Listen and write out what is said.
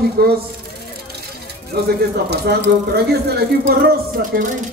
Chicos, no sé qué está pasando, pero aquí está el equipo rosa que va en